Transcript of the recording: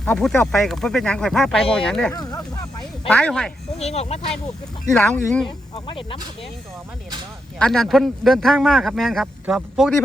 เอาผู้เจ้าไปกับเพิ่นเป็นหยังข่อยพาไปบ่หยังเนี่ย ไปห้อย อุ้งอิงออกมาถ่ายรูป อีหลาของอิง ออกมาเล่นน้ำคนนี้ ออกมาเล่นเนาะ อันนั้นเพิ่นเดินทางมาครับแม่นครับปกติ